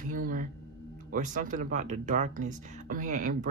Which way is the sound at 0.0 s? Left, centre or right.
Right.